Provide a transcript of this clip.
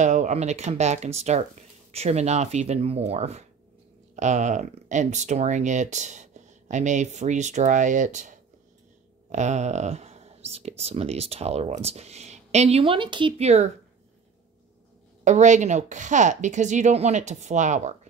I'm going to come back and start trimming off even more and storing it. I may freeze dry it. Let's get some of these taller ones. And you want to keep your oregano cut because you don't want it to flower.